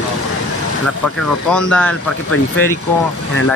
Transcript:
En el Parque Rotonda, el Parque Periférico, en el